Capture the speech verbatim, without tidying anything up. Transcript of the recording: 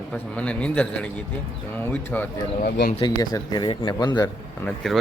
પછી મને નીંદર ચડી ગઈ હતી, તો હું ઉઠ્યો. અત્યારે વાગવામાં થઈ ગયા છે અત્યારે એક ને પંદર અને અત્યારે.